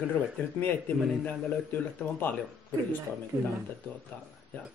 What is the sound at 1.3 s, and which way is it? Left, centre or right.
A man's voice, left.